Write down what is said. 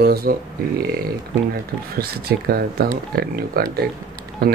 दोस्तों ये एक मिनट फिर से चेक कर देता हूँ, add new contact.